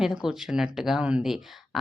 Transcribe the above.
మీద కూర్చున్నట్టుగా ఉంది.